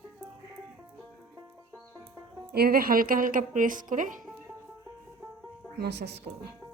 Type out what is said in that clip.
এভাবে হালকা হালকা প্রেস করে মাসাজ করব।